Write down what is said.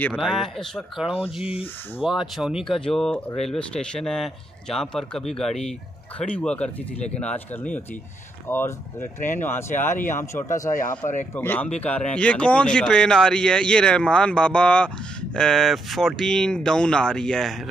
ये बताइए। मैं इस वक्त खड़ा हूँ जी वाह छावनी का जो रेलवे स्टेशन है, जहाँ पर कभी गाड़ी खड़ी हुआ करती थी लेकिन आजकल नहीं होती, और ट्रेन वहाँ से आ रही है। हम छोटा सा यहाँ पर एक प्रोग्राम भी कर रहे हैं। ये कौन सी ट्रेन आ रही है? ये रहमान बाबा 14 डाउन आ रही है।